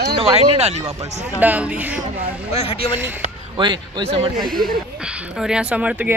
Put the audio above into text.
तूने वाइट नहीं डाली वापस? डाल दी। ओए हटियो मन्नी, ओए ओए समर्थ। और यहाँ समर्थ गया।